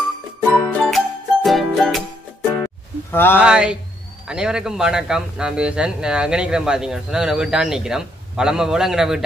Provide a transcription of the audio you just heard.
Hi, அனைவருக்கும் வணக்கம். நான் பேசன். நான் அங்கே நிற்கிறேன் பார்த்தீங்கன்னு சொன்னால் எங்கள் வீட்டான் நிற்கிறோம். பழமை போல் எங்கள் வீட்டான்.